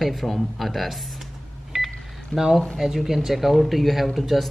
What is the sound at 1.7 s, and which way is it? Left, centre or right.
Telephone dialing, centre.